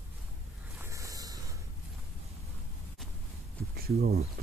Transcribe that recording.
こっち側も。